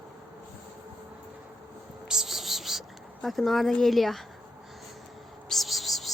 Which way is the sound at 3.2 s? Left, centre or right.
Centre.